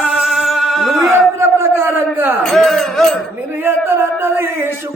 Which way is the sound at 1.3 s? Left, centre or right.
Right.